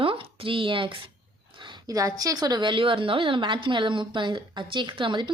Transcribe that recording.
3x. இது ஹச்எக்ஸோட வேல்யூவாக இருந்தாலும் இதை நம்ம ஆட் பண்ணி எழுத மூவ் பண்ணி ஹச்எக்ஸ்க்கு மதிப்பு.